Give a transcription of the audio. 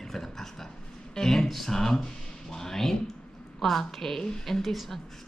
And for the pasta. And some wine. Okay, and this one.